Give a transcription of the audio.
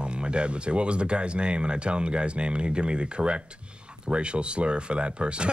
My dad would say, what was the guy's name? And I'd tell him the guy's name, and he'd give me the correct racial slur for that person.